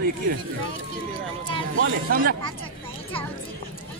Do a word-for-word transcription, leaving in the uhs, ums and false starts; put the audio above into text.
के बोले सम्झ।